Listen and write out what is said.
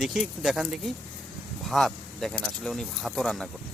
দেখি একটু দেখান দেখি ভাত। দেখেন আসলে উনি ভাতও রান্না করতে।